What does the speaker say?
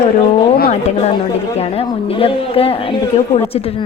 ഓരോ മാറ്റങ്ങൾ വന്നുകൊണ്ടിരിക്കുകയാണ്. മുന്നിലൊക്കെ എന്തൊക്കെയോ പൊളിച്ചിട്ടിട്ടുണ്ട്.